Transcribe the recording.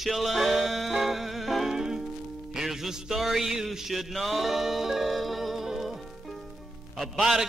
Chillin'. Here's a story you should know about a